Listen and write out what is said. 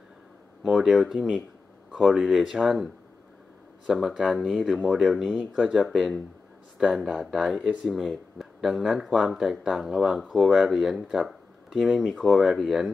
โมเดลที่มี correlation สมการนี้หรือโมเดลนี้ก็จะเป็น standardized estimate ดังนั้นความแตกต่างระหว่าง covariance กับที่ไม่มี covariance.